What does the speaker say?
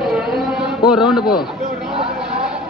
போ, ரவுண்டு போ.